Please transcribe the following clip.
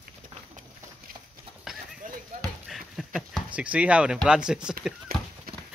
Balik, balik. Siksiha ni Francis.